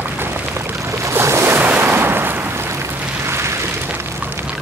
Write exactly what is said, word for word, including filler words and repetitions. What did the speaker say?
(no speech)